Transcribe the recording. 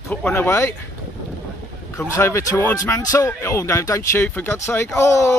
Put one away. Comes over towards Mansell. Oh no, don't shoot for God's sake. Oh!